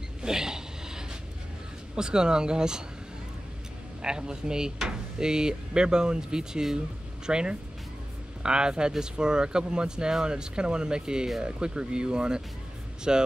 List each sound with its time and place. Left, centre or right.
0.2 s a sound: centre
2.0 s speech: centre
4.0 s speech: right